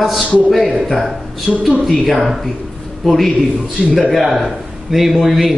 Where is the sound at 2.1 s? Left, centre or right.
Centre.